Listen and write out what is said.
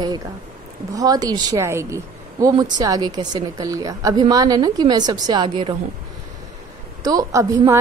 रहेगा, बहुत ईर्ष्या आएगी, वो मुझसे आगे कैसे निकल गया। अभिमान है ना कि मैं सबसे आगे रहूं, तो अभिमान।